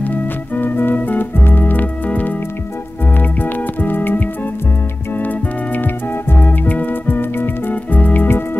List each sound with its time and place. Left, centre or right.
0.0 s music: left
6.4 s music: left